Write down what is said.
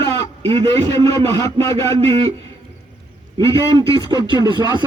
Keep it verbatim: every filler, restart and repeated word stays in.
ఈ దేశంలో మహాత్మా గాంధీ విజయం తీసుకొచ్చిండు. శ్వాస.